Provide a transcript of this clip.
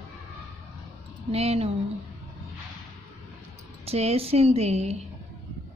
నేను చేసింది.